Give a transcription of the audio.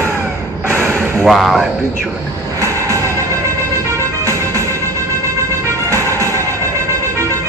Wow. I've been shot.